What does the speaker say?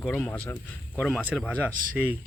গরম মাছের ভাজা সেই।